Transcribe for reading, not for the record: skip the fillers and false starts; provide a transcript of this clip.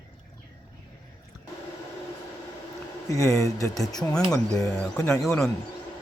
이게 이제 대충 한 건데 그냥 이거는.